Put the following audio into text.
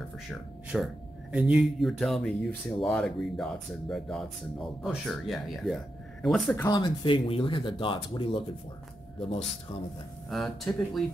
For sure. Sure. And you were telling me you've seen a lot of green dots and red dots and all the dots. Oh, sure. Yeah. Yeah. And what's the common thing when you look at the dots? What are you looking for? The most common thing? Typically,